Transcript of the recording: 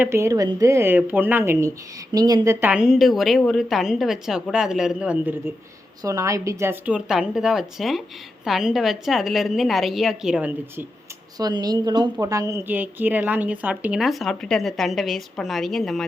பேர் வந்து பொன்னாங்கண்ணி. நீங்கள் இந்த தண்டு ஒரே ஒரு தண்டு வச்சா கூட அதிலேருந்து வந்துடுது. ஸோ நான் இப்படி ஜஸ்ட் ஒரு தண்டு தான் வச்சேன். தண்டை வச்சு அதிலேருந்தே நிறையா கீரை வந்துச்சு. ஸோ நீங்களும் பொன்னாங்கண்ணி கீரைலாம் நீங்கள் சாப்பிட்டீங்கன்னா சாப்பிட்டுட்டு அந்த தண்டை வேஸ்ட் பண்ணாதீங்க. இந்த மாதிரி.